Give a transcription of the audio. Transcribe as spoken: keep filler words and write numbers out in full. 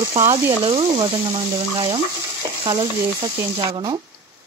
ஒரு பாதி அளவு வதங்கணும். இந்த வெங்காயம் கலர் லேசாக சேஞ்ச் ஆகணும்.